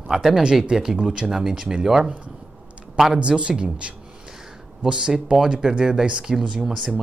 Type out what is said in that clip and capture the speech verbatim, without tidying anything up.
Até me ajeitei aqui gluteanamente melhor para dizer o seguinte: você pode perder dez quilos em uma semana.